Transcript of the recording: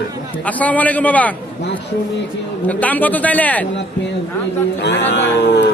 আসসালামু আলাইকুম বাবা, দাম কত চাইলেন?